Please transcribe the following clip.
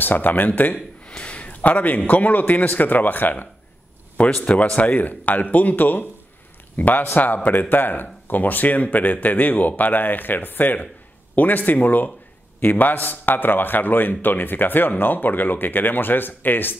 Exactamente. Ahora bien, ¿cómo lo tienes que trabajar? Pues te vas a ir al punto, vas a apretar, como siempre te digo, para ejercer un estímulo y vas a trabajarlo en tonificación, ¿no? Porque lo que queremos es